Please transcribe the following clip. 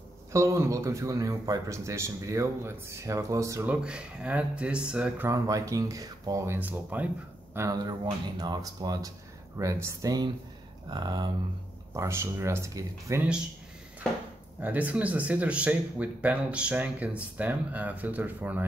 Hello and welcome to a new pipe presentation video. Let's have a closer look at this Crown Viking Paul Winslow pipe, another one in oxblood red stain, partially rusticated finish. This one is a cedar shape with paneled shank and stem, filtered for